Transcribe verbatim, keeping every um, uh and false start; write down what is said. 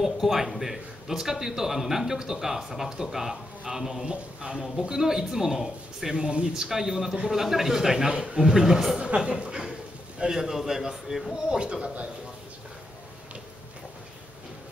怖いので、どっちかっていうとあの南極とか砂漠とかあのもあの僕のいつもの専門に近いようなところだったら行きたいなと思います。ありがとうございます。えー、もう一方いけますでしょうか。